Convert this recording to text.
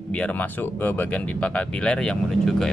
Biar masuk ke bagian pipa kapiler yang menuju ke